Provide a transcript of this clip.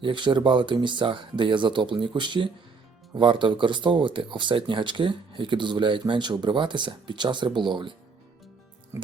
Якщо рибалити в місцях, де є затоплені кущі, варто використовувати офсетні гачки, які дозволяють менше обриватися під час риболовлі.